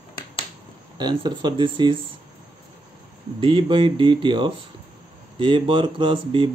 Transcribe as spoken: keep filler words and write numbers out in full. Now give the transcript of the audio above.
Answer for this is d by dt of A bar cross B.